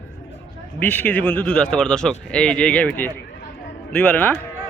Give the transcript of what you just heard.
20 KG পর্যন্ত দুধ আসতে পারে দর্শক। এই যে এই গাভিটি দুইবারে না?